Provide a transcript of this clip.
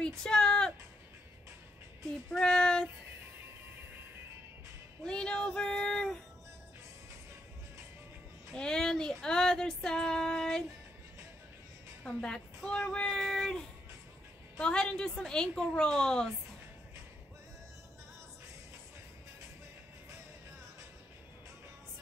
Reach up, deep breath, lean over, and the other side. Come back forward. Go ahead and do some ankle rolls.